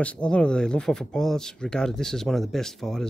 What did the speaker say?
A lot of the Luftwaffe pilots regarded this as one of the best fighters.